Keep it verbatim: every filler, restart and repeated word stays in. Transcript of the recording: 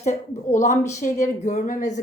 İşte olan bir şeyleri görmemezlik.